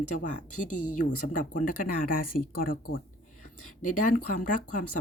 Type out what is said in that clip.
จังหวะที่ดีอยู่สำหรับคนลัคนาราศีกรกฎ ในด้านความรักความสัม